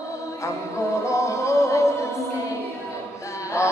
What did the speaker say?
I'm gonna hold you.